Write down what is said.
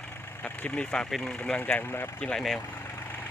ครับคลิปนี้ฝากเป็นกำลังใจผมนะครับกินหลายแนว